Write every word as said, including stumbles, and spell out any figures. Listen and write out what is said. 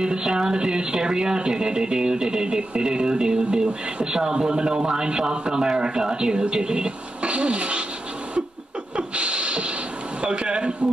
The sound of hysteria. Do do do do do do do do do do. The subliminal mind fuck America. Do do do do. Okay.